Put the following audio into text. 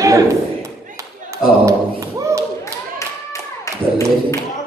Glory of the living.